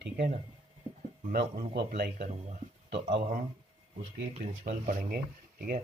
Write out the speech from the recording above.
ठीक है ना, मैं उनको अप्लाई करूँगा। तो अब हम उसके प्रिंसिपल पढ़ेंगे, ठीक है।